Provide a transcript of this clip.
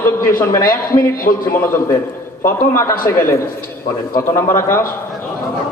মনোযোগ দিয়ে শুনবেন, 1 মিনিট বলছি, মনোযোগ দেন। প্রথম আকাশে গেলেন, বলেন কত নাম্বার আকাশ?